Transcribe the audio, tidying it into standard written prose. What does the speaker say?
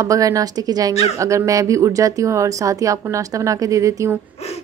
बगैर नाश्ते के जाएंगे। अगर मैं भी उठ जाती हूँ और साथ ही आपको नाश्ता बना के दे देती हूँ।